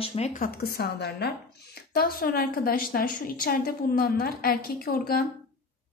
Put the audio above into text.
Katkı sağlarlar. Daha sonra arkadaşlar şu içeride bulunanlar erkek organ.